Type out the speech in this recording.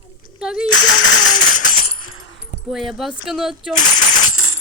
Tarayacağım ben. Boya baskın atacağım.